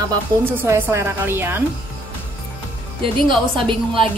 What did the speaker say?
Apapun sesuai selera kalian. Jadi nggak usah bingung lagi.